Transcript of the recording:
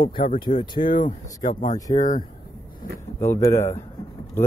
Cover to it too. Scuff marks here. A little bit of